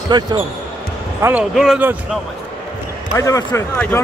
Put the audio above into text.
Dođite ovamo. Alo, Dule, dođi. Ajde vas čujem.